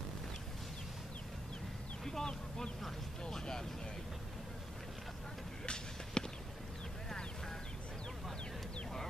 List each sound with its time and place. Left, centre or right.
2.0 s a sound: centre
2.8 s vehicle: centre
5.7 s basketball bounce: left